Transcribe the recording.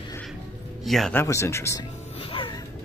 Yeah, that was interesting.